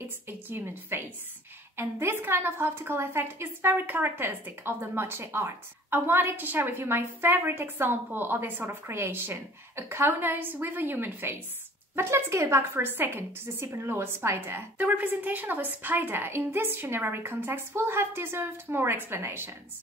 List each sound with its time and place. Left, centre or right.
0.5 s a woman's voice: right